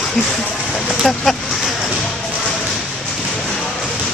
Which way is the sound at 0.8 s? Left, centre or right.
Centre.